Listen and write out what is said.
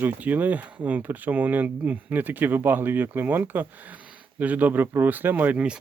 Жовтіли, причому вони не такі вибагливі, як лимонка. Дуже добре проросли, мають міцний.